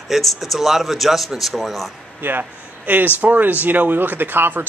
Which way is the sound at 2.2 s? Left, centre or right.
Right.